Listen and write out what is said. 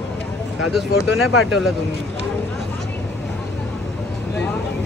दादूच photo नाही पाठवला तुम्ही.